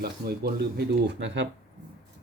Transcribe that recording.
หลักหน่วยบนลืมให้ดูนะครับ